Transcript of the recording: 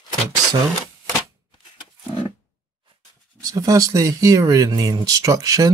Like so. So firstly, here in the instruction,